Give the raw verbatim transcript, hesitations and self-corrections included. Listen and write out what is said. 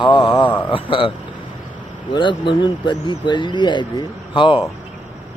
हो हो. ओळख म्हणून पदवी पडली आहे ते. हो.